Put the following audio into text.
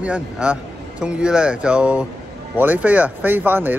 恩啊，終於咧就和你飛啊，飛翻嚟。